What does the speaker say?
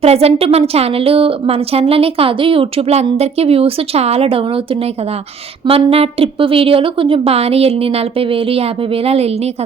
Present మన channel అనే కాదు, యూట్యూబ్లో అందరికీ వ్యూస్ చాలా డౌన్ అవుతున్నాయి కదా. మొన్న ట్రిప్ వీడియోలు కొంచెం బాగానే వెళ్ళినాయి, 40,000 50,000 అలా వెళ్ళినాయి కదా.